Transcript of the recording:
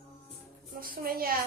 No w sumie nie.